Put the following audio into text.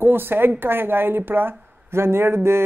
Consegue carregar ele para janeiro de